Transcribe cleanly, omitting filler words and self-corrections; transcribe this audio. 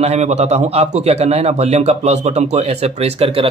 है मैं बताता हूँ। आपको क्या करना है ना, वॉल्यूम का प्लस बटन को ऐसे प्रेस करके।